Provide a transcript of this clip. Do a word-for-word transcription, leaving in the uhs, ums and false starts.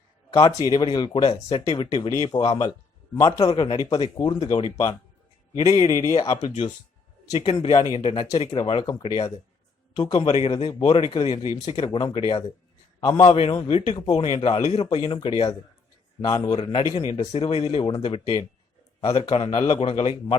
காட்சி இடைவெளிகள் கூட செட்டை விட்டு வெளியே போகாமல் மற்றவர்கள் நடிப்பதை கூர்ந்து கவனிப்பான். இடையிடையே apple juice, chicken biryani என்று நச்சரிக்கிற வழக்கம் கிடையாது. தூக்கம் வருகிறது, போரடிக்கிறது என்று இம்சிக்கிற குணம் கிடையாது. அம்மா வேணும், வீட்டுக்கு போகணும் என்று அழுகிற பையனும் கிடையாது. நான் ஒரு நடிகன் என்று சிறுவயதிலே உணர்ந்து விட்டேன். அதற்கான நல்ல குணங்களை.